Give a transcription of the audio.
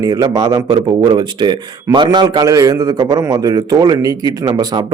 நீரில் பாதாம் பருப்பை ஊற வச்சுட்டு மறுநாள் காலையில் எழுந்ததுக்கப்புறம் அதோடைய தோலை நீக்கிட்டு நம்ம சாப்பிட்டோம்.